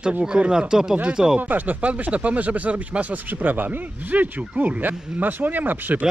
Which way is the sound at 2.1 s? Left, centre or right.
Right.